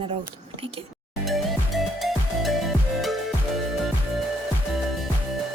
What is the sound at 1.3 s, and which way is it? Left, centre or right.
Music, centre.